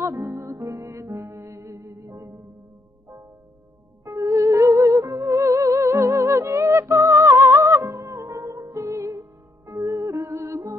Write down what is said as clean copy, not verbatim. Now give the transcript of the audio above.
けて。すぐにとする。